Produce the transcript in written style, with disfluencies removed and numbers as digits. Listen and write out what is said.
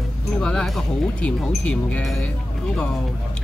呢個咧係一個好甜好甜嘅呢個。